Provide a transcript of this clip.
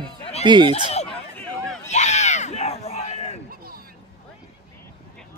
Beat.